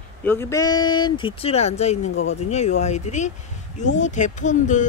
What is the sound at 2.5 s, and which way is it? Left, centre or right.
Speech, left.